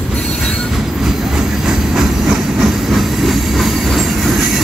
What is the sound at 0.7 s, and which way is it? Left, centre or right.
Train, centre.